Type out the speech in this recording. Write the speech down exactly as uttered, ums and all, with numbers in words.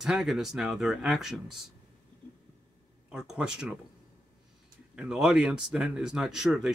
Antagonists now, their actions are questionable. And the audience then is not sure if they